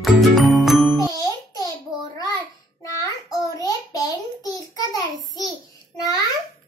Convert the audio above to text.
பெயர் தெபொராள். நான் ஒரு பெண் தீர்க்கதரிசி. நான்.